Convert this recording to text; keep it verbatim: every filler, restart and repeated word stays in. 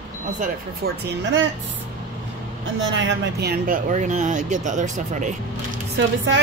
I'll set it for fourteen minutes. And then I have my pan, but we're gonna get the other stuff ready. So besides